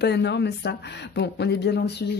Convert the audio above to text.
Pas énorme ça. Bon, on est bien dans le sujet.